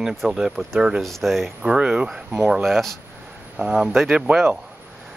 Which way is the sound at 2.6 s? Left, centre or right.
Centre.